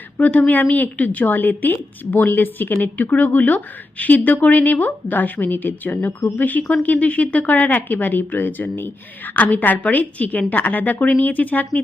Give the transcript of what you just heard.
প্রথমে আমি একটু জলেতে বোনলেস চিকেনের টুকরোগুলো সিদ্ধ করে নেব 10 মিনিটের জন্য। খুব বেশিক্ষণ কিন্তু সিদ্ধ করার একেবারেই প্রয়োজন নেই। আমি তারপরে চিকেনটা আলাদা করে নিয়েছি ছাঁকনি।